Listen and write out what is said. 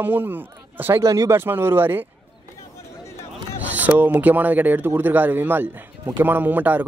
3 ஸ்ட்ரைக்கில் new batsman வருவார். So முக்கியமான விக்கெட்டை எடுத்து கொடுத்துருக்காரு விமல். முக்கியமான மூமெண்ட்டாக இருக்கும்.